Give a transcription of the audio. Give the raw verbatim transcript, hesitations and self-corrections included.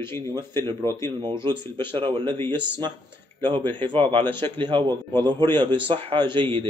يمثل البروتين الموجود في البشرة والذي يسمح له بالحفاظ على شكلها وظهورها بصحة جيدة.